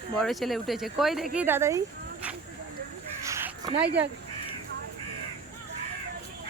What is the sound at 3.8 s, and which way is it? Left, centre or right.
Speech, right.